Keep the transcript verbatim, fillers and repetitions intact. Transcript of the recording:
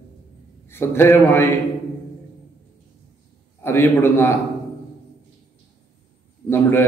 ശ്രദ്ധേയമായി അറിയപ്പെടുന്ന നമ്മുടെ.